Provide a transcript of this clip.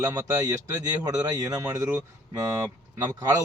ಮತ್ತ ಎಷ್ಟೇ ಜೈ ಹೊಡೆದ್ರ ಏನ ಮಾಡಿದ್ರು ನಮ್ಮ ಕಾಳ.